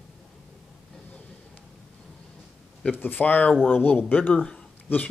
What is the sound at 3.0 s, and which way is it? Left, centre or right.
Speech, left.